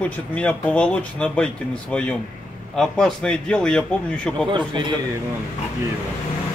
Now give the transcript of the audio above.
Хочет меня поволочь на байке на своем. Опасное дело, я помню еще по прошлому году. Вон, иди его.